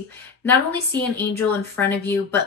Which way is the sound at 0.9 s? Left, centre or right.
Centre.